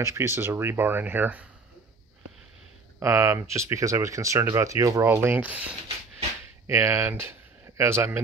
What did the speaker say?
Pieces of rebar in here, just because I was concerned about the overall length, and as I'm